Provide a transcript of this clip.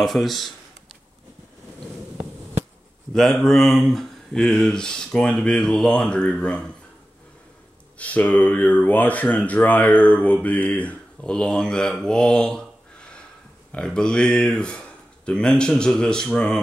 Office. That room is going to be the laundry room. So your washer and dryer will be along that wall. I believe dimensions of this room.